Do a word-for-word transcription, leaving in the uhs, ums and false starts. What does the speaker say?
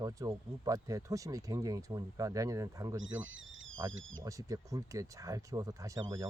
저쪽 웃밭에 토심이 굉장히 좋으니까 내년에는 당근 좀 아주 멋있게 굵게 잘 키워서 다시 한번.